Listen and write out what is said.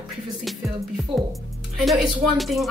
Previously failed before. I know it's one thing.